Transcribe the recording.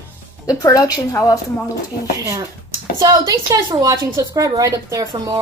The production, how off the Model T. Yeah. So, thanks guys for watching. Subscribe right up there for more.